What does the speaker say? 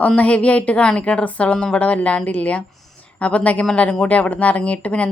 ഒന്ന് ഹെവി ആയിട്ട് കാണിക്കുന്ന ഡ്രസ്സുകളൊന്നും ഇവിടെ വല്ലാണ്ടില്ല. അപ്പോൾ എന്താക്കിയപ്പോൾ എല്ലാവരും കൂടി അവിടെ നിന്ന് ഇറങ്ങിയിട്ട് പിന്നെ.